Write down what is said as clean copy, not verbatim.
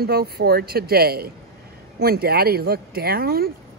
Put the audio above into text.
Rainbow for today. When Daddy looked down,